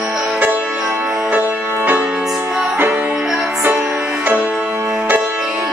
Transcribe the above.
It's cold outside.